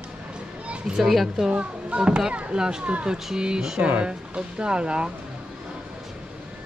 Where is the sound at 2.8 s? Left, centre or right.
Right.